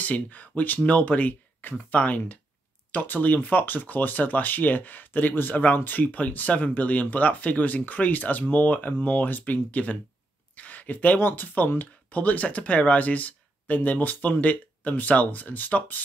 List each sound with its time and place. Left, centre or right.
0.0 s speech: left
10.5 s a sound: left
11.2 s speech: left